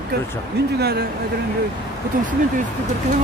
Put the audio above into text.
그러니까 그렇죠. 민중애들은 이제 보통 시민주의에서도 그렇게.